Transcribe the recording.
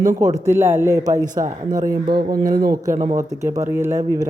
ഒന്നും കൊടുത്തില്ല അല്ലേ പൈസ എന്ന് പറയുമ്പോൾ അങ്ങനെ നോക്കുകയാണ് മുഖത്തേക്ക്. പറയില്ല വിവരം.